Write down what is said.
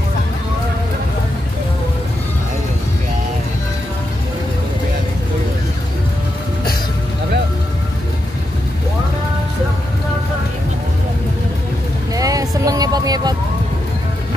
Seneng ngepot-ngepot.